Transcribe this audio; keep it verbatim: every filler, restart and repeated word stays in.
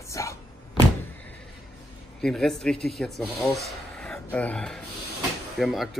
So. Den Rest richte ich jetzt noch aus. Äh, wir haben aktuell